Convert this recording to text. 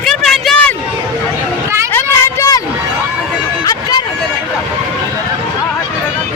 कर प्रांजल, ए प्रांजल, हात कर.